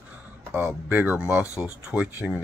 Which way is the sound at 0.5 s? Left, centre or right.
Right.